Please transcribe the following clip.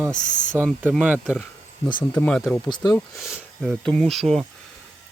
Сантиметр опустив, тому що.